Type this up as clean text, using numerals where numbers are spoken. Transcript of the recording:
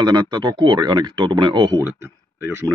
Tältä näyttää tuo kuori ainakin tuo tuommoinen ohut, että ei ole semmoinen.